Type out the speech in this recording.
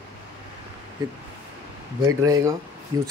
एक बेड रहेगा यूज।